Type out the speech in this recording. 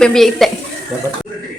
ಇತ್ತೆ.